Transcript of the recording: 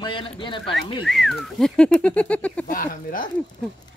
Viene para Milton. Baja, mira.